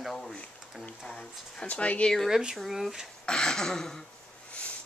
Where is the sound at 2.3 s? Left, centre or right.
Centre.